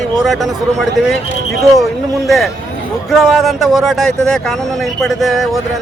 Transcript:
ಹೋರಾಟನ ಶುರು ಮಾಡಿದ್ದೀವಿ. ಇದು ಇನ್ನು ಮುಂದೆ ಉಗ್ರವಾದಂಥ ಹೋರಾಟ ಆಯ್ತದೆ, ಕಾನೂನನ್ನು ಹಿಂಪಡೆದೇ ಹೋದ್ರೆ.